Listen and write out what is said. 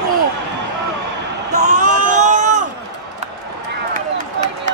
No!